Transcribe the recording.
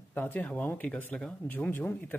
ताजे हवाओं की गस लगा, झूम झूम इतर।